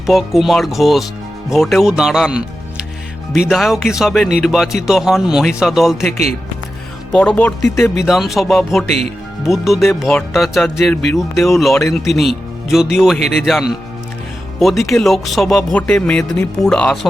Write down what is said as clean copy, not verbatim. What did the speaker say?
দীপক কুমার ঘোষ ভোটেও দাঁড়ান। বিধায়ক হিসাবে নির্বাচিত হন মহিষাদল থেকে। পরবর্তীতে বিধানসভা ভোটে বুদ্ধদেব ভট্টাচার্যের বিরুদ্ধেও লড়েন তিনি, যদিও হেরে যান। ওদিকে লোকসভা ভোটে মেদিনীপুর আসন।